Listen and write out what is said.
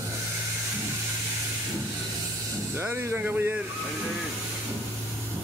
Salut Jean-Gabriel. Salut.